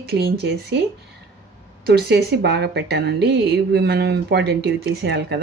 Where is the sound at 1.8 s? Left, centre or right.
Right.